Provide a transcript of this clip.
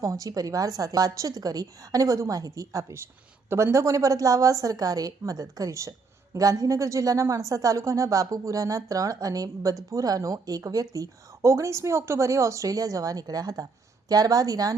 પહોંચી પરિવાર સાથે વાતચીત કરી અને વધુ માહિતી આપી છે. તો બંધકોને પરત લાવવા સરકારે મદદ કરી છે. ગાંધીનગર જિલ્લાના માણસા તાલુકાના બાપુપુરાના ત્રણ અને બદપુરાનો એક વ્યક્તિ 19મી ઓક્ટોબરે ઓસ્ટ્રેલિયા જવા નીકળ્યા હતા. ત્યારબાદ ઈરાન.